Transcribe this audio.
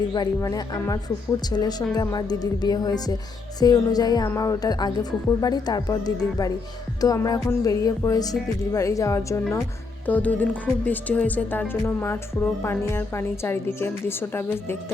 বাড়ি, মানে আমার ফুফুর ছেলের সঙ্গে আমার দিদির বিয়ে হয়েছে, সেই অনুযায়ী আমার ওটা আগে ফুফুর বাড়ি, তারপর দিদির বাড়ি। তো আমরা এখন বেরিয়ে পড়েছি দিদির বাড়ি যাওয়ার জন্য। তো দুদিন খুব বৃষ্টি হয়েছে, তার জন্য মাঠ পুরো পানি আর পানি চারিদিকে। দৃশ্যটা বেশ দেখতে।